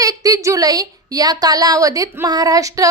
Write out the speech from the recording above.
31 जुलै या कालावधीत महाराष्ट्र.